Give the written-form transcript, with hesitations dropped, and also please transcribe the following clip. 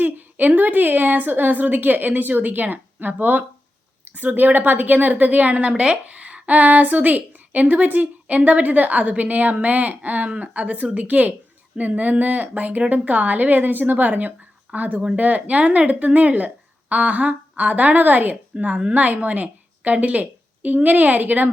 എന്തു പറ്റി ശ്രുതിക്ക് എന്ന് ചോദിക്കുകയാണ്. അപ്പോൾ ശ്രുതി അവിടെ പതുക്കെ നിർത്തുകയാണ് നമ്മുടെ ശ്രുതി. എന്തു പറ്റി, എന്താ പറ്റിയത്? അത് പിന്നെ അമ്മേ, അത് ശ്രുതിക്കേ നിന്ന് നിന്ന് ഭയങ്കരമായിട്ടും കാല് വേദനിച്ചെന്ന് പറഞ്ഞു. അതുകൊണ്ട് ഞാനൊന്ന് എടുത്തുന്നേ ഉള്ളു. ആഹാ, അതാണോ കാര്യം. നന്നായി മോനെ, കണ്ടില്ലേ, ഇങ്ങനെയായിരിക്കണം.